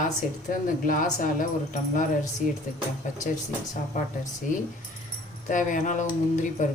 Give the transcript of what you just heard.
Class எடுத்து அந்த கிளாஸால் ஒரு டம்ளர் அரிசி எடுத்துக்கிட்டேன். பச்சரிசி, சாப்பாட்டு அரிசி. தேவையான அளவு முந்திரி பருப்பு.